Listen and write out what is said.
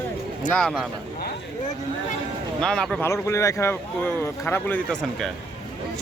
না না না না না, আপনি ভালোর গুলি রাখা খারাপ গুলি দিতেছেন কে?